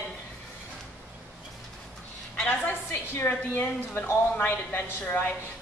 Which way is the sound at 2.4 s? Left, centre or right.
Left.